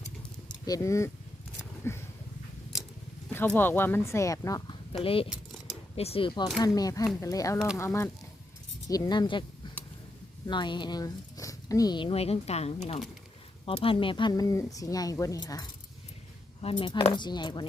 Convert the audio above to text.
เห็น เขาบอกว่ามันแสบเนาะก็เลยไปซื้อพอพันธุ์แม่พันธุ์ก็เลยเอาลองเอามากินน้ำจากหน่อยหนึ่งอันนี้หน่วยกลางๆพี่น้องพอพันธุ์แม่พันธุ์มันสีใหญ่กว่านี้ค่ะ พันธุ์แม่พันธุ์มันสีใหญ่กว่านี้